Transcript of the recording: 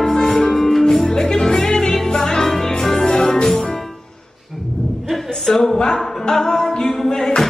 Looking pretty fine with you, so what are you waiting?